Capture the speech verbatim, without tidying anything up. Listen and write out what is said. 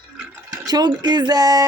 Çok güzel.